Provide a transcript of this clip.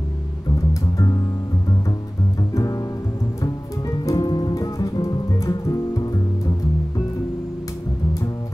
(no speech)